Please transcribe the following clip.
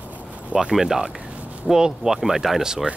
Walking my dog. Well, walking my dinosaur.